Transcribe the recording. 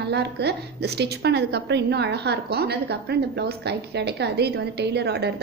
நல்லாயிருக்கு. இந்த ஸ்டிச் பண்ணதுக்கப்புறம் இன்னும் அழகாக இருக்கும். அதுக்கப்புறம் இந்த ப்ளவுஸ் கைக்கு கிடைக்காது. இது வந்து டெய்லர் ஆர்டர்.